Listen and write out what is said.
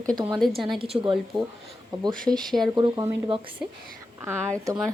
তোমাদের জানা কিছু গল্প অবশ্যই শেয়ার করো কমেন্ট বক্সে। আর তোমার।